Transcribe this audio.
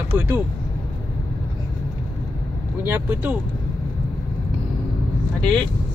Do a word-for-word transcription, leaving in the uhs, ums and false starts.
Apa tu? Bunyi apa tu? Adik?